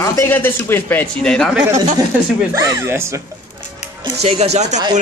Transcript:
Rampicate super speci, dai, rampicate super speci adesso. Sei gasata con